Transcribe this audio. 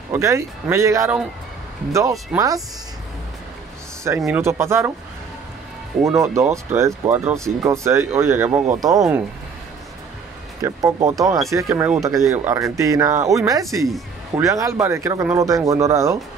Ok, me llegaron dos más. 6 minutos pasaron. 1, 2, 3, 4, 5, 6. Oye, qué pocotón. Qué pocotón. Así es que me gusta que llegue Argentina. Uy, Messi. Julián Álvarez, creo que no lo tengo en dorado.